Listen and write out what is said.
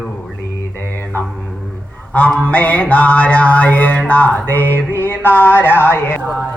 അമ്മേ നാരായണ ദേവി നാരായണ.